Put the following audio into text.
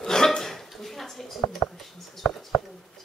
We can't take too many questions because we've got to fill.